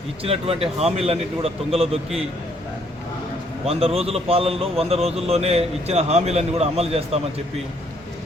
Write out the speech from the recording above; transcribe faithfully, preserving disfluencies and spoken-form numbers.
ఇచ్చినటువంటి హామీలన్నింటినీ కూడా తుంగలో దొక్కి వంద రోజుల పాలనలో వంద రోజుల్లోనే ఇచ్చిన హామీలన్నీ కూడా అమలు చేస్తామని చెప్పి.